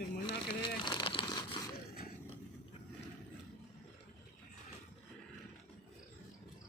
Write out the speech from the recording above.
ಮಣ್ಣು ಹಾಕಿದೆ.